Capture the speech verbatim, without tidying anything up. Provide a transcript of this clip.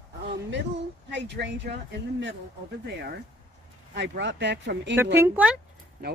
Uh, middle hydrangea in the middle over there. I brought back from England. The pink one?